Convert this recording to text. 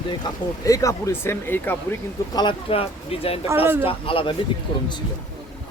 কাপড়, এই কাপড়ই সেম, এই কাপড়ই, কিন্তু কালারটা, ডিজাইনটা, কাজটা আলাদা, ব্যতিক্রম ছিল।